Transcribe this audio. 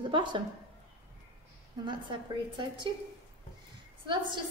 The bottom, and that separates out too. So that's just